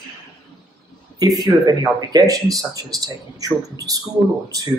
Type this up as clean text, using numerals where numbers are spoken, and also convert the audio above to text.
If you have any obligations, such as taking children to school or to